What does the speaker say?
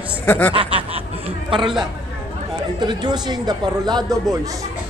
Parola. Introducing the Parolado Boys.